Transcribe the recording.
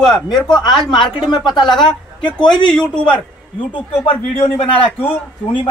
मेरे को आज मार्केट में पता लगा कि कोई भी यूट्यूबर यूट्यूब के ऊपर वीडियो नहीं बना रहा। क्यों नहीं?